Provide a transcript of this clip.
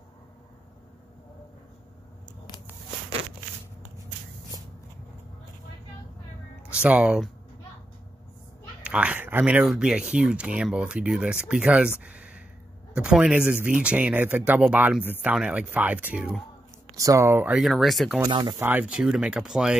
So, I mean, it would be a huge gamble if you do this, because the point is VeChain, if it double bottoms, it's down at like 5.2. So are you going to risk it going down to 5.2 to make a play?